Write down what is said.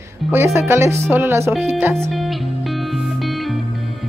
Voy a sacarle solo las hojitas.